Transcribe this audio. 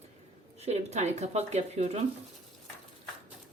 Şöyle bir tane kapak yapıyorum.